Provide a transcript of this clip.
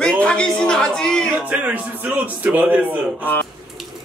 왜 타깃이 나지? 이거 제일 의심스러운 짓을 많이 했어요.